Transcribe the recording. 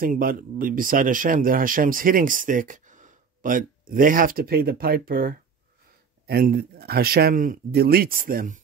But beside Hashem, they're Hashem's hitting stick, but they have to pay the piper, and Hashem deletes them.